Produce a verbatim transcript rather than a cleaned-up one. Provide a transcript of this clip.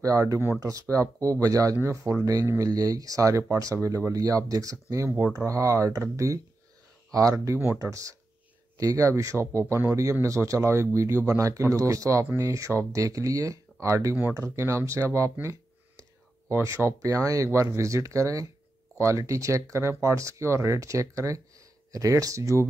पे R D Motors पे आपको बजाज में फुल रेंज मिल जाएगी, सारे पार्ट्स अवेलेबल। ये आप देख सकते हैं बोर्ड रहा R D R D Motors, ठीक है। अभी शॉप ओपन हो रही है, हमने सोचा लाओ एक वीडियो बना के। दोस्तों आपने शॉप देख ली है R D motor के नाम से। अब आपने और शॉप पे आएँ, एक बार विजिट करें, क्वालिटी चेक करें पार्ट्स की और रेट चेक करें। रेट्स जो।